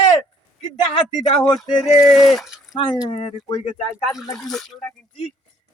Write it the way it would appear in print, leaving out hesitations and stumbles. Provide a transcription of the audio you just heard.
কি ডাহাতিটা হচ্ছে রে। হায় রে, কই গেছে? আজ গাড়ি লাগি পেট্রোলটা কিনছি।